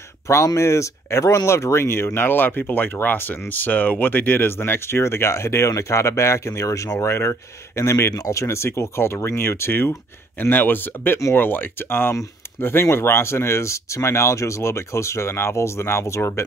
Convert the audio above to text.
Problem is, everyone loved Ringu, not a lot of people liked Rasen, so what they did is the next year they got Hideo Nakata back and the original writer, and they made an alternate sequel called Ringu 2, and that was a bit more liked. The thing with Rasen is, to my knowledge, it was a little bit closer to the novels. The novels were a bit